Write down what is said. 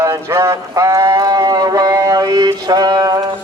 Będzie chwała i cześć.